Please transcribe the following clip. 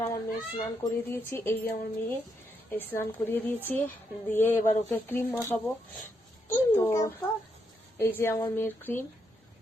আমার মেয়ের স্নান করিয়ে দিয়েছি, এই যে আমার মেয়ে, এই স্নান করিয়ে দিয়েছি, দিয়ে এবার ওকে ক্রিম মাখাবো। তো এই যে আমার মেয়ের ক্রিম।